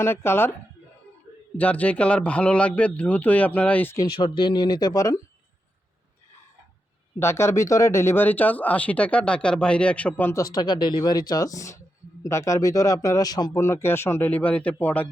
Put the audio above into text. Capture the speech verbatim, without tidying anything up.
Colour, যার যে colour ভালো লাগবে দ্রুতই আপনারা স্ক্রিনশট দিয়ে নিয়ে নিতে পারেন। ঢাকার ভিতরে ডেলিভারি চার্জ আশি টাকা, ঢাকার বাইরে একশো পঞ্চাশ টাকা ডেলিভারি চার্জ। ঢাকার ভিতরে আপনারা সম্পূর্ণ ক্যাশ অন ডেলিভারিতে প্রোডাক্ট।